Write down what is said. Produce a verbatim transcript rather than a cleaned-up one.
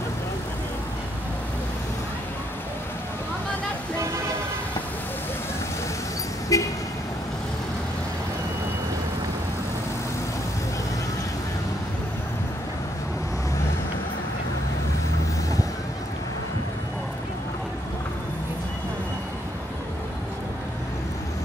(no speech)